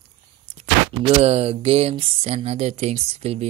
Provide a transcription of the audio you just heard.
Your games and other things will be.